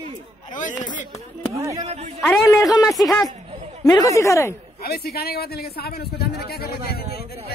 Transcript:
अरे मेरे को मत सिखा, मेरे को सिखा रहे हैं। अबे सिखाने के बाद लेकिन साहब है उसको जानने क्या कर रहे हैं।